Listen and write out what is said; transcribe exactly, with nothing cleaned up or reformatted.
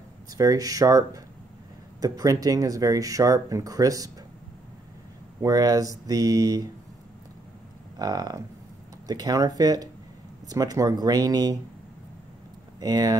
It's very sharp. The printing is very sharp and crisp, whereas the uh, the counterfeit, it's much more grainy and